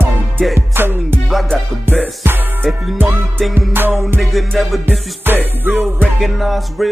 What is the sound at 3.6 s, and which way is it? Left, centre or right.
Music, right.